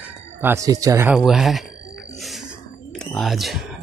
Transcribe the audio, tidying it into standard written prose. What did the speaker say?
पासी चढ़ा हुआ है आज।